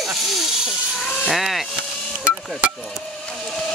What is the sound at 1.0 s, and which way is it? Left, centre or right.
Sheep, centre.